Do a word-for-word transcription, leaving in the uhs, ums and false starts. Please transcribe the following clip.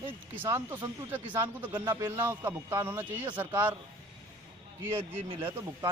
नहीं, किसान तो संतुष्ट है, किसान को तो गन्ना पेलना उसका भुगतान होना चाहिए। सरकार की यदि मिले तो भुगतान।